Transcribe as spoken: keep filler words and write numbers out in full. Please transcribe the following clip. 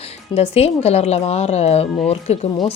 இந்த சேம் கலரில் வார ஒர்க்குக்கு மோஸ்ட்.